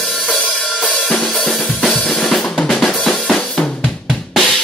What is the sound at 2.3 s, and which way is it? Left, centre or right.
Drum, centre.